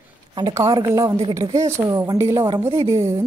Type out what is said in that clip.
And கார்கள்லாம் வந்துக்கிட்டு இருக்குது. So வண்டிகள்லாம் வரும்போது இது வந்து.